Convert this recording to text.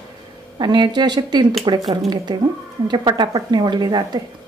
आणि याचे असे 3 तुकडे करून घेते मी, म्हणजे पटापट निवडली जाते.